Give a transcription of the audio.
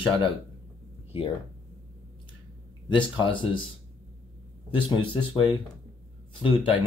Shot out here. This causes, this moves this way, fluid dynamics.